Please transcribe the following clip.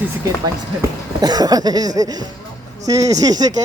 ศรีสะเกษបាញ់ ศรีสะเกษ